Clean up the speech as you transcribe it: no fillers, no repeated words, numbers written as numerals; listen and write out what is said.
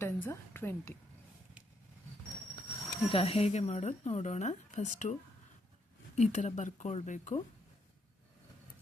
Tens 20. ಈಗ ಹೇಗೆ ಮಾಡೋದು ನೋಡೋಣ. ಫಸ್ಟು ಈ ಥರ ಬರ್ಕೊಳ್ಬೇಕು.